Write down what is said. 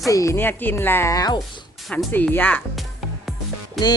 สีเนี่ยกินแล้ว หันสีอ่ะ นี่